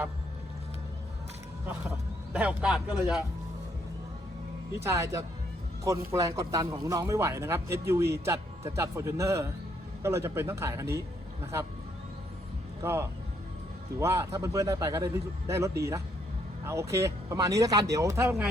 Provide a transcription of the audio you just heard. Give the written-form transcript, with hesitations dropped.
ก็ได้โอกาสก็เลยจะ พี่ชายจะ ทนแรงกดดันของน้องไม่ไหวนะครับ SUV จะจัด Fortuner ก็เลยจะเป็นต้องขายคันนี้นะครับ ก็ ถือว่าถ้าเพื่อนๆได้ไปก็ได้รถดีนะ โอเค ประมาณนี้แล้วกันเดี๋ยวถ้าไง